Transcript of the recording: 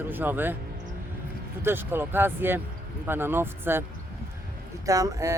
Różowy. Tu też kolokazje, bananowce. I tam